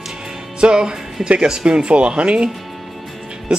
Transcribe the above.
So you take a spoonful of honey. This